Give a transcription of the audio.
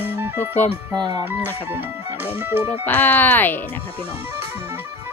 เพื่อความหอมนะคะพี่น้องใส่ใบมะกรูดลงไป นะคะพี่น้อง